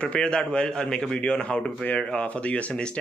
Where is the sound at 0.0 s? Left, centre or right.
Left.